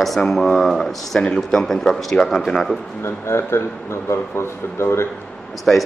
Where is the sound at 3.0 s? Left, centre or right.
Left.